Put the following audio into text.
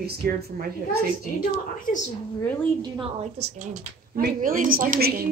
Scared for my safety. You know, I just really do not like this game. I really dislike this game.